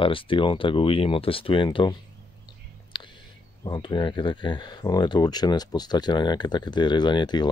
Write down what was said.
Steelom, tak uvidím, otestujem to. Mám tu nejaké také, ono je to určené v podstate na nejaké také tie rezanie tých.